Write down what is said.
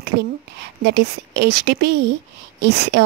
That is HDPE is